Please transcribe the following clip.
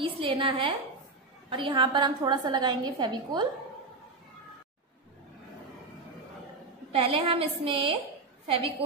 Piece लेना है और यहाँ पर हम थोड़ा सा लगाएंगे फेविकोल। पहले हम इसमें फेविकोल।